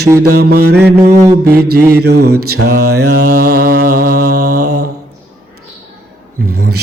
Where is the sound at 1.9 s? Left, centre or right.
Right.